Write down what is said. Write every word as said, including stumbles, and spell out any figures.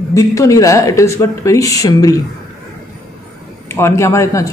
दिख तो नहीं रहा है, it is but very shimmery. On camera इतना अच्छा।